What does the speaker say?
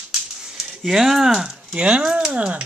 Yeah, yeah.